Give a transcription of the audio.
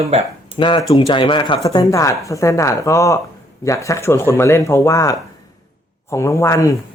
แบบ น่าจูงใจมากครับ Standard ก็อยากชักชวนคนมาเล่นเพราะว่า ของรางวัล